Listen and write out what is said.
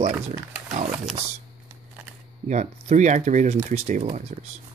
Out of this. You got 3 activators and 3 stabilizers.